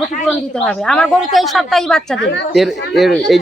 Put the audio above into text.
ক্ষতিপূরণ দিতে হবে। আমার গরু তো এই সপ্তাহেই বাচ্চা দেবে। এর এর এই।